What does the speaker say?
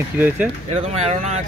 কি রয়েছে? এটা তোমার অ্যারোনা।